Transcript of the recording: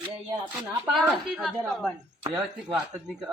લે યાર, આ તો ના પાડે હાજર આપવાની. વ્યવસ્થિત વાત જ નહીં.